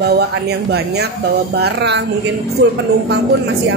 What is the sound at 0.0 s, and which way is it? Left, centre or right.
A woman's voice, right.